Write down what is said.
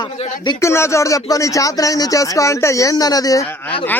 దిక్కున్న చోట చెప్పుకొని చేతనైంది చేసుకో అంటే ఏందన్నది?